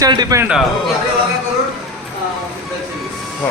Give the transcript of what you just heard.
Depend. करून.